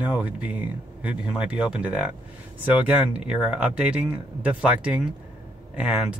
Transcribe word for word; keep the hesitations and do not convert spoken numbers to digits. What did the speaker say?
Know who'd be who, who might be open to that. So again, you're updating, deflecting, and